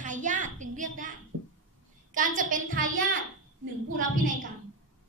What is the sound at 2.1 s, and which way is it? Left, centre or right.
Speech, right.